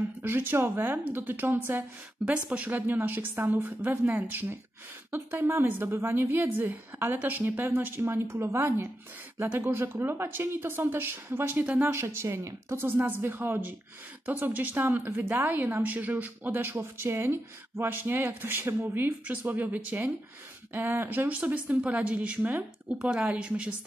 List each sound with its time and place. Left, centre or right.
0.2 s speech: right
2.2 s speech: centre
2.7 s a woman's voice: right
11.9 s a woman's voice: right
12.7 s speech: right